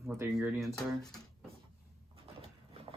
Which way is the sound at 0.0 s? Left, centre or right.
Centre.